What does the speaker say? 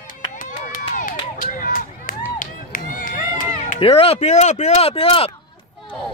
You're up, you're up, you're up, you're up.